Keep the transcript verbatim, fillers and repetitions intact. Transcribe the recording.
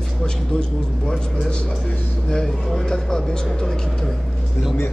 Ficou acho que dois gols no Borges, parece. Né? Então ele está de parabéns, como toda a equipe também.